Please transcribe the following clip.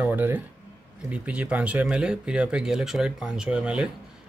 Order है। DPG 500 ml है, फिर यहाँ पे गैलेक्सोलाइट 500 ml है।